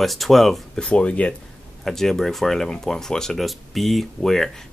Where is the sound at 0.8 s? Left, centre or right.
Left.